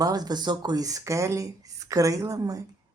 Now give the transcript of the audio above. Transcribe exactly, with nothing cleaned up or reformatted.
З високої скелі з крилами.